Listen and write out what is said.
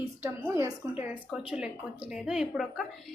ఇష్టము, వేసుకుంటే వేసుకోవచ్చు, లేకపోతే లేదు. ఇప్పుడు ఒక